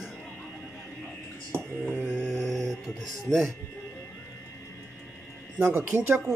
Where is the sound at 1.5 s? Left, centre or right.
Right.